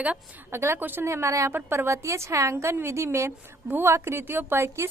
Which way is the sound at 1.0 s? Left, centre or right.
Right.